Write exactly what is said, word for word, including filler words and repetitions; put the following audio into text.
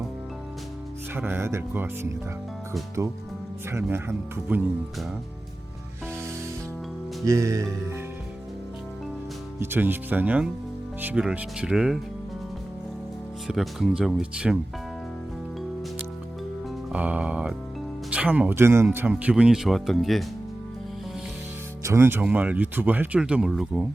살아야 될 것 같습니다. 그것도 삶의 한 부분이니까. 예. 이천이십사 년 십일월 십칠일 새벽 긍정 외침. 아, 참 어제는 참 기분이 좋았던 게 저는 정말 유튜브 할 줄도 모르고.